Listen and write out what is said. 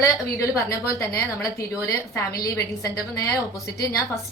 വീഡിയോയിൽ പറഞ്ഞ പോലെ തന്നെ നമ്മളെ തിരൂര് ഫാമിലി വെഡിങ് സെന്ററിന് നേരെ ഓപ്പോസിറ്റ്. ഞാൻ ഫസ്റ്റ്